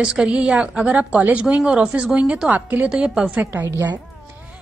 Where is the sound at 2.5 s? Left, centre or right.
Right.